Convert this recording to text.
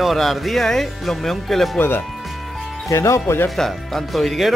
Horas al día es lo mejor que le pueda. Que no, pues ya está. Tanto Jilguero